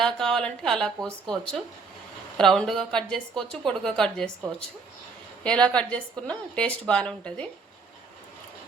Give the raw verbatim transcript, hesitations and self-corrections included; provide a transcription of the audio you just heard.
కావాలంటే అలా కోసుకోవచ్చు. రౌండ్గా కట్ చేసుకోవచ్చు, పొడుగ్గా కట్ చేసుకోవచ్చు. ఎలా కట్ చేసుకున్నా టేస్ట్ బాగానే ఉంటుంది.